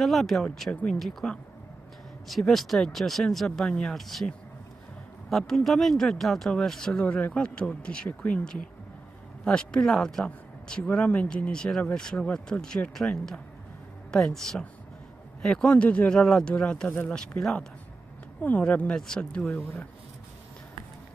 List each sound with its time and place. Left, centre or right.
0.0 s speech: centre; by 8.4 s left
9.4 s speech: centre
16.1 s speech: centre
18.6 s speech: centre